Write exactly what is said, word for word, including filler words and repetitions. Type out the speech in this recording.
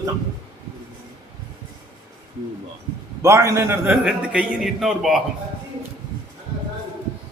தான். பா என்ன அர்த்தம்? ரெண்டு கையை நீட்டினா ஒரு பாகம்.